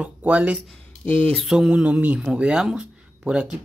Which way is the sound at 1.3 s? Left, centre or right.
Centre.